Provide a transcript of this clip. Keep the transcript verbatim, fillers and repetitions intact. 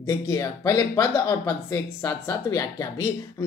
देखिए पहले पद और पद से साथ साथ व्याख्या भी हम।